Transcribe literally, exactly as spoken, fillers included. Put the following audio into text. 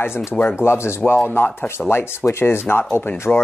Them to wear gloves as well, not touch the light switches, not open drawers.